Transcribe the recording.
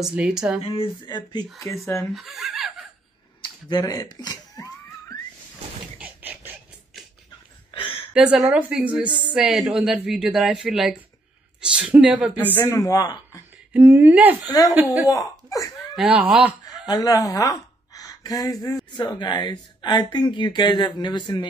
Later. And it's epic, son. Very epic. There's a lot of things we said on that video that I feel like should never be seen. And then what? Never. Then what? Uh-huh. Allah. Guys, so guys, I think you guys have never seen me.